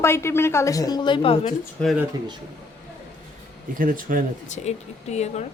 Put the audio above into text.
আইটেমের কালেকশনগুলোই পাবেন। 6 আনা থেকে শুরু, এখানে 6 আনা থেকে। আচ্ছা, একটু ইয়ে করেন।